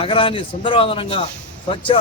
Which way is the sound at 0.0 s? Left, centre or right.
Left.